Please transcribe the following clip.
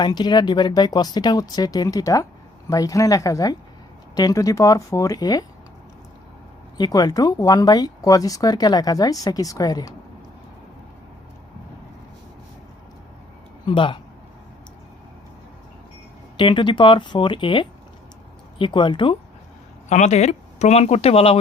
Sin theta divided by cos theta হচ্ছে tan theta, বা এখানে লেখা যায় 10 to the power 4 a equal to 1 by cos স্কোয়ারকে লেখা যায় সেক স্কোয়ার এ, বা 10 to the power 4 a equal to আমাদের প্রমাণ করতে বলা।